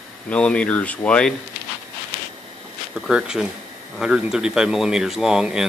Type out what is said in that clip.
millimeters wide, for correction, 135 millimeters long and